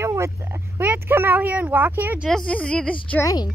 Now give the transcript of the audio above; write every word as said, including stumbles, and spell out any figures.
With we have to come out here and walk here just to see this train.